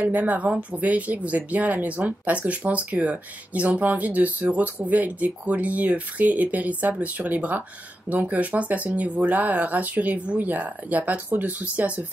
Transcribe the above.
Même avant pour vérifier que vous êtes bien à la maison, parce que je pense que ils ont pas envie de se retrouver avec des colis frais et périssables sur les bras. Donc je pense qu'à ce niveau-là, rassurez-vous, il n'y a pas trop de soucis à se faire.